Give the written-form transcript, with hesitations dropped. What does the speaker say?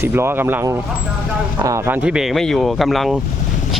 10 ล้อกำลัง คันที่เบรกไม่อยู่กำลัง